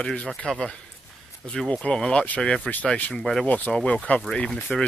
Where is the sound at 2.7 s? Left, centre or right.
Left.